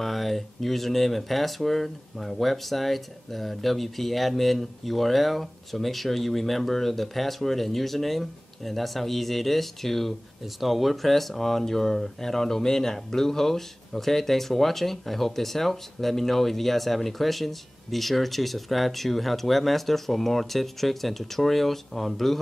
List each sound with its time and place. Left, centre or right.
0.0 s speech: centre